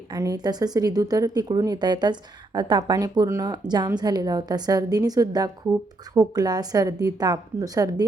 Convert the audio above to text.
आणि तसंच रिदू तर तिकडून येता येताच तापाने पूर्ण जाम झालेला होता. सर्दीनेसुद्धा खूप खोकला, सर्दी, ताप, सर्दी.